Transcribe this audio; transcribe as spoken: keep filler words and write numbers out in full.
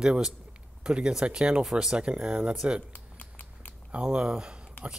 Did was put it against that candle for a second, and that's it. I'll, uh, I'll keep